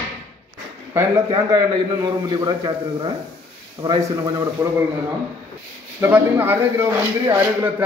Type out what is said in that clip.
ஃபைனலாக தேங்காய் எண்ணெய் இன்னும் 100 மில்லி கூட சேர்த்துருக்குறேன். அப்புறம் ரைஸ் இன்னும் கொஞ்சம் கூட பொழு பொழுன்னு வரும். இதில் பார்த்தீங்கன்னா அரை கிலோ முந்திரி, அரை கிலோ.